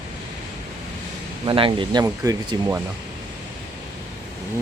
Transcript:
มานั่งเล่นยามกลางคืนคือสิม่วนเนาะ.